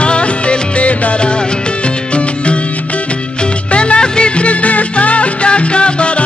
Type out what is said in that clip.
Él te dará. Penas y tristezas te acabará.